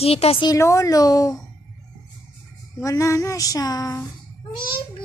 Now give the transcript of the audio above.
Kita si Lolo. Wala na siya.